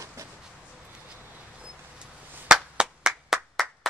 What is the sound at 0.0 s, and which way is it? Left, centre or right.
Vehicle, right.